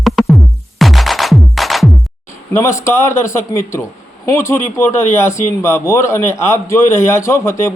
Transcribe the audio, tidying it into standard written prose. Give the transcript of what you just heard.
નમસ્કાર દર્શક મિત્રો, હું છું રિપોર્ટર યાસીન ભાભોર અને આપ જોઈ રહ્યા છો ફતેપુરા.